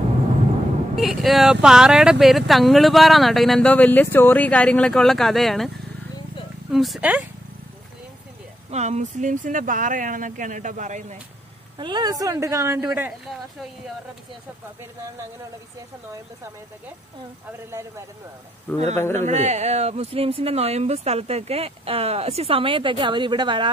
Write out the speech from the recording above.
ഈ പാറയുടെ പേര് തങ്ങളുപാറ എന്നാട്ടോ. ഇതിനെന്തോ വലിയ സ്റ്റോറി കാര്യങ്ങളൊക്കെ ഉള്ള കഥയാണ്. മുസ്ലിംസിന്റെ പാറയാണെന്നൊക്കെയാണ് കേട്ടോ പറയുന്നത്. നല്ല രസമുണ്ട് കാണാൻ ഇവിടെ. എല്ലാ വർഷവും ഈ അവരുടെ വിശേഷ പെരുന്നാളിന് അങ്ങനെയുള്ള വിശേഷ നോയമ്പ് സമയത്തൊക്കെ അവരെല്ലാരും വരുന്നതാണ്. നമ്മുടെ മുസ്ലിംസിന്റെ നോയമ്പ് സ്ഥലത്തൊക്കെ സമയത്തൊക്കെ അവരിവിടെ വരാ.